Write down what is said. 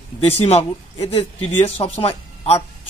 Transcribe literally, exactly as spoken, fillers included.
দেশি মাগুর, এদের টিডিএস সবসময় আট।